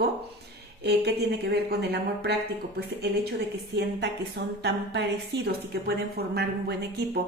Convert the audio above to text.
¿Qué tiene que ver con el amor práctico? Pues el hecho de que sienta que son tan parecidos y que pueden formar un buen equipo.